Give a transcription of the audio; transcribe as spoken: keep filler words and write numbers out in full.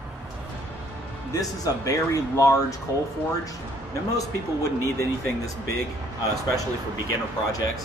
This is a very large coal forge. Now, most people wouldn't need anything this big, uh, especially for beginner projects.